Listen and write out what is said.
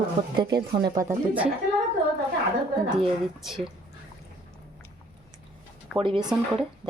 উপর থেকে ধনে পাতা কুচি দিয়ে দিচ্ছি। পরিবেশন করে।